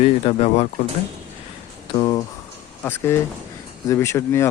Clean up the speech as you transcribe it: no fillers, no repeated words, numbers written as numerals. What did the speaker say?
এটা ব্যবহার করবে। তো আজকে যে বিষয়টি নিয়ে।